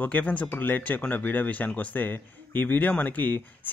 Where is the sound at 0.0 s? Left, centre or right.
Left.